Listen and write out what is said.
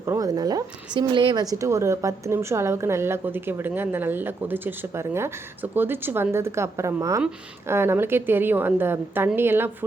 அதனால் சிம்லேயே வச்சுட்டு ஒரு 10 நிமிஷம் அளவுக்கு நல்லா கொதிக்க விடுங்க. அந்த நல்லா கொதிச்சிருச்சு பாருங்கள். ஸோ கொதிச்சு வந்ததுக்கு அப்புறமா நம்மளுக்கே தெரியும் அந்த தண்ணியெல்லாம்.